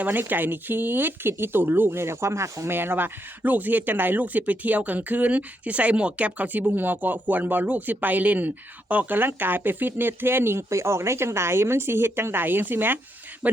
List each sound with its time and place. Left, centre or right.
0.0 s speech: right
2.7 s speech: right
13.4 s speech: right